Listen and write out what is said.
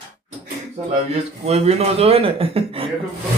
સાલા વ્યૂઝ કોઈ બી નો જોવે ને.